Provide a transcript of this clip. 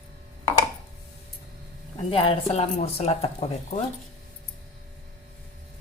ಒಂದು ಎರಡು ಸಲ ಮೂರು ಸಲ ತಕ್ಕೋಬೇಕು.